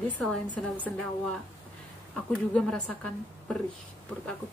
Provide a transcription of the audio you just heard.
Jadi selain sendawa-sendawa, aku juga merasakan perih. Perut aku.